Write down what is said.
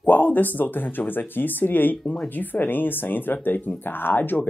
Qual dessas alternativas aqui seria aí uma diferença entre a técnica radiográfica